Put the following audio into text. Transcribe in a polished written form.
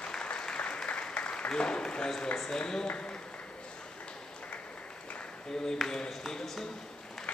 Luke Caswell Samuel. Haley Brianna Stevenson.